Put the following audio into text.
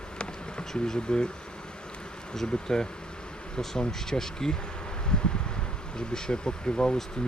Czyli żeby te, to są ścieżki, żeby się pokrywały z tymi.